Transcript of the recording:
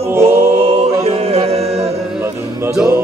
Oh yeah.